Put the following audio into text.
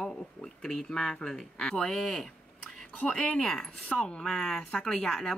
โอ้โหกรี๊ดมากเลยอ่ะ Chloé เนี่ยส่องมาสักระยะแล้ว